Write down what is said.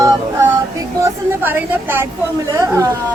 Big boss എന്ന് പറയുന്ന പ്ലാറ്റ്ഫോമില്.